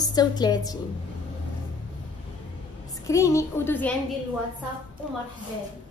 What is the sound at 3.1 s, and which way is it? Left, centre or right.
Speech, centre.